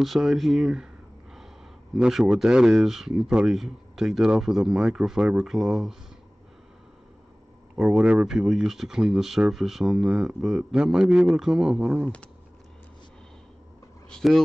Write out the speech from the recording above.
Inside here, I'm not sure what that is. You probably take that off with a microfiber cloth or whatever people use to clean the surface on that, but that might be able to come off. I don't know. Still.